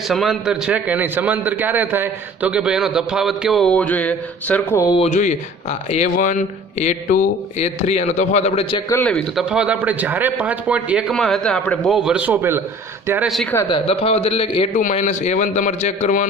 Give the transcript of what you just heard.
સમાંતર છે કે નહીં? સમાંતર ક્યારે થાય? તો કે ભાઈ, એનો તફાવત કેવો હોવો જોઈએ? સરખો હોવો જોઈએ. આ A1, A2, A3, આનો તફાવત આપણે ચેક કરી લેવી. તો તફાવત આપણે જ્યારે 5.1માં હતા, આપણે બહુ વર્ષો પહેલાં, ત્યારે શીખાતા. તફાવત એટલે A2 minus A1 તમારે ચેક કરવાનું.